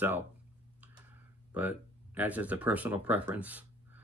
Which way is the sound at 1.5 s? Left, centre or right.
Centre.